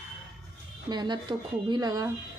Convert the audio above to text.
मेहनत तो खूब ही लगा।